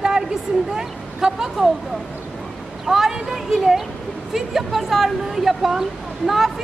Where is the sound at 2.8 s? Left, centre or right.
Centre.